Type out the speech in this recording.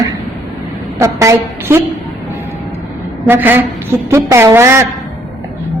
ต่อไปคิด นะคะ คิดที่แปลว่า